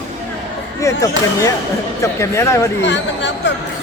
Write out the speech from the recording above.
เนี่ยจบเกมเนี้ยจบเกมเนี้ยได้พอดี มันนับแบบ